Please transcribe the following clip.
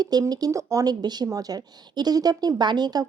তেমনি কিন্তু অনেক বেশি মজার। এটা যদি আপনি বানিয়ে কাউকে